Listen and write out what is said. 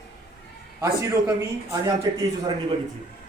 अशी लोक मी आणि आमच्या THO सरांनी बघितली.